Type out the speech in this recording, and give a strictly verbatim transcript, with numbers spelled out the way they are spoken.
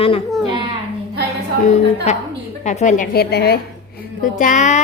น่ะ จ้านี่ อืมค่ะเพื่อนอยากเฮ็ดเลยเฮ้ยคือจ้า.